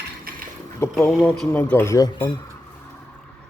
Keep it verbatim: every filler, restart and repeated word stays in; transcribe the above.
Do pełna czy na gazie pan?